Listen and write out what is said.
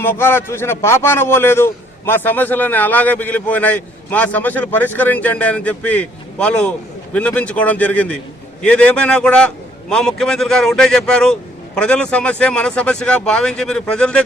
మొఖాల చూసిన పాపాన పోలేదు, మా సమస్యలన్నీ అలాగే మిగిలిపోయినాయి, మా సమస్యలు పరిష్కరించండి అని చెప్పి వాళ్ళు విన్నపించుకోవడం జరిగింది. ఏదేమైనా కూడా మా ముఖ్యమంత్రి గారు ఒకటే చెప్పారు, ప్రజల సమస్య మన సమస్యగా భావించి మీరు ప్రజల.